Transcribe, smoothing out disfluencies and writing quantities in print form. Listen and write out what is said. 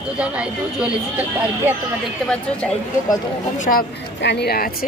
Naidu zoological পার্কে। আর তোমরা দেখতে পাচ্ছ চারিদিকে কত রকম সব প্রাণীরা আছে।